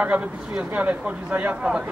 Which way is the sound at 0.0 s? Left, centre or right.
Right.